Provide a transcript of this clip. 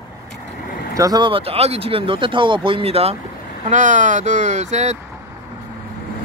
자, 서봐봐. 저기 지금 롯데타워가 보입니다. 하나, 둘, 셋.